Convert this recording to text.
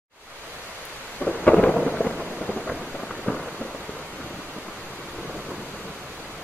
(no speech)